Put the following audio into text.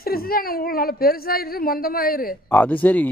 சிறுசு தான் உங்களுக்கு நல்லா பெருசாயிருச்சு, மொந்தமாயிரு. அது சரி.